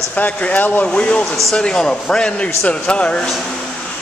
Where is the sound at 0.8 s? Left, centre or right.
Left.